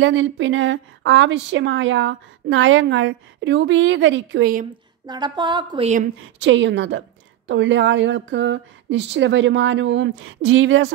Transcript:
നിലനിൽപ്പിന് ആവശ്യമായ നയങ്ങൾ രൂപീകരിക്കുകയും നടപ്പാക്കുകയും ചെയ്യുന്നത്. തൊഴിലാളികൾക്ക് നിശ്ചിത വരുമാനവും ജീവിത